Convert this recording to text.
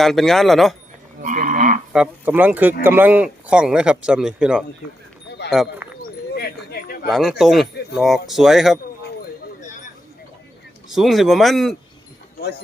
การเป็นงานแล้วเนาะ ครับกำลังคึกกำลังคล่องเลยครับซ้ำนี่พี่น้อง ครับ หลังตรงหนอกสวยครับ สูงสิประมาณ